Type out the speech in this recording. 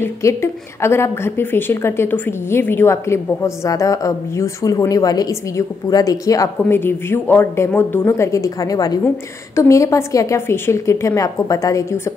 Kit. अगर आप घर पे फेशियल करते हैं तो फिर ये वीडियो आपके लिए बहुत ज़्यादा यूज़फुल होने वाले। इस वीडियो को पूरा देखिए, आपको मैं रिव्यू और डेमो दोनों करके दिखाने वाली हूँ। तो मेरे पास क्या क्या फेशियल किट है मैं आपको बता देती हूँ। सब।